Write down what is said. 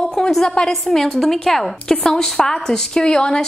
Com o desaparecimento do Mikkel, que são os fatos que o Jonas